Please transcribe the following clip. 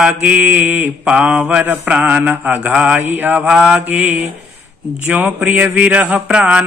लागे, पावर प्राण अघाई अभागे। जो प्रिय विरह प्राण।